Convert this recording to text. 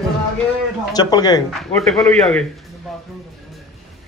चप्पल gang, वो tiffin भी आ गए।